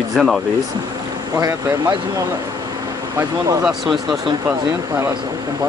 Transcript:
19, é isso? Correto, é mais uma das ações que nós estamos fazendo com relação ao combate.